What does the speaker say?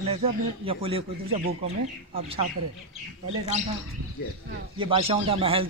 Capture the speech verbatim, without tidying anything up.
से अपने ये कुली कुतुब शाह बुकों में अब छाप रहे। पहले कहाँ था ये बादशाहों का महल।